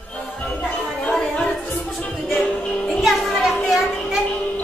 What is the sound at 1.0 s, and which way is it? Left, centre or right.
Music, centre.